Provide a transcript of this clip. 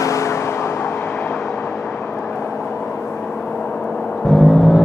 (no speech)